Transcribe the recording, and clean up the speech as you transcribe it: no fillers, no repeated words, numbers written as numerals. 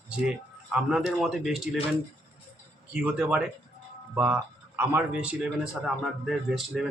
যে আপনাদের মতে বেস্ট 11 কী হতে পারে, বা আমার বেস্ট ইলেভেনের সাথে আপনাদের বেস্ট 11।